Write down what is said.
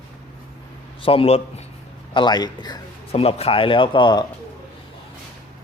ซ่อมรถ อะไหล่ สำหรับขายแล้วก็